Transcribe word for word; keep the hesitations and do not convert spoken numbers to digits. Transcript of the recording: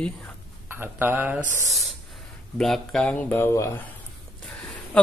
Atas, belakang, bawah.